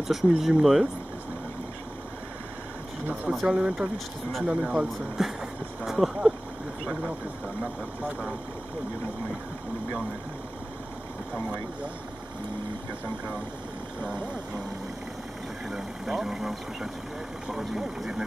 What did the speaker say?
Coś mi zimno jest? To jest najważniejsze. Ma specjalne rękawiczki z ucinanym palcem. Artysta, wszechartysta, nadartysta, jeden z moich ulubionych, Tom Waits i piosenka, którą za chwilę będzie można usłyszeć, pochodzi z jednego